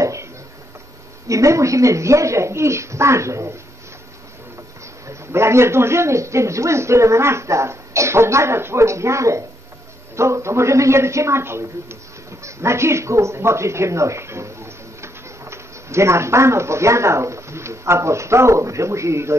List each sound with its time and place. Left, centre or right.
0.0 s a sound: right
1.2 s a woman's voice: right
5.0 s a man's voice: right